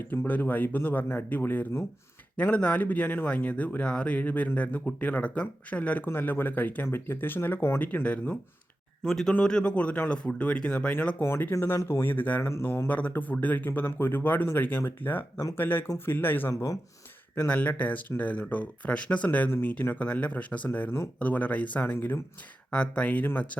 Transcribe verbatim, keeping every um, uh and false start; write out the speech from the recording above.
കഴിക്കുമ്പോഴൊരു vibe എന്ന് പറഞ്ഞാൽ അടിപൊളിയായിരുന്നു. ഞങ്ങൾ നാല് ബിരിയാണിയാണ് വാങ്ങിയത്. ഒരു ആറ് ഏഴ് പേരുണ്ടായിരുന്നു കുട്ടികളടക്കം. പക്ഷേ എല്ലാവർക്കും നല്ലപോലെ കഴിക്കാൻ പറ്റി. അത്യാവശ്യം നല്ല ക്വാണ്ടിറ്റി ഉണ്ടായിരുന്നു. നൂറ്റി തൊണ്ണൂറ് രൂപ കൊടുത്തിട്ടാണല്ലോ ഫുഡ് മേടിക്കുന്നത്. അപ്പോൾ അതിനുള്ള ക്വാണ്ടിറ്റി ഉണ്ടെന്നാണ് തോന്നിയത്. കാരണം നോമ്പ് തുറന്നിട്ട് ഫുഡ് കഴിക്കുമ്പോൾ നമുക്ക് ഒരുപാടൊന്നും കഴിക്കാൻ പറ്റില്ല. നമുക്കെല്ലാവർക്കും ഫില്ലായി സംഭവം. പിന്നെ നല്ല ടേസ്റ്റ് ഉണ്ടായിരുന്നു കേട്ടോ. ഫ്രഷ്നെസ് ഉണ്ടായിരുന്നു, മീറ്റിനൊക്കെ നല്ല ഫ്രഷ്നെസ് ഉണ്ടായിരുന്നു. അതുപോലെ റൈസ് ആണെങ്കിലും ആ തൈരും അച്ചാറും.